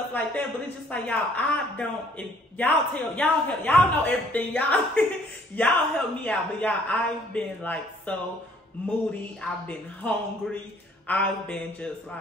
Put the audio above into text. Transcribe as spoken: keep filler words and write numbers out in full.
Like that. But it's just like, y'all, I don't, if y'all tell, y'all help, y'all know everything, y'all, y'all help me out. But y'all, I've been like so moody. I've been hungry. I've been just like,